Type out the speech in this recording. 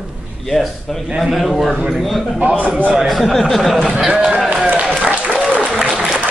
Yes. Let me get my Emmy award-winning. Awesome site. Yeah.